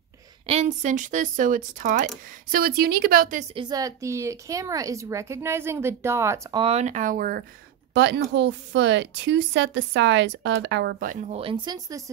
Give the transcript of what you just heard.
And cinch this so it's taut. So what's unique about this is that the camera is recognizing the dots on our buttonhole foot to set the size of our buttonhole. And since this